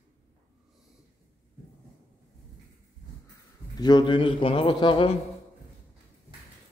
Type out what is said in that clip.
Gördüyünüz qonaq otağı.